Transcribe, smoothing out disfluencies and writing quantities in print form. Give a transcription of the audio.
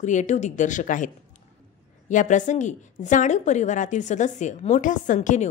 Creative दिग्दर्शक आहेत. या प्रसंगी जाणीव परिवारातील सदस्य मोठ्या संख्येने.